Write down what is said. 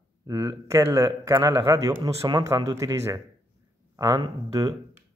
quel canal radio nous sommes en train d'utiliser. 1, 2,